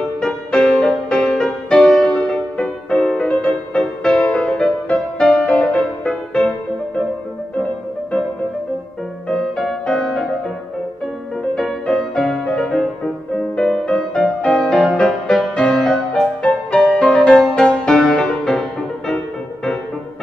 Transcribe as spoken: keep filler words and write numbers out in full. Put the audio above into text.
(no speech)